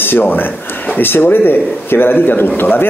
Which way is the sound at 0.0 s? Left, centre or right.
Left.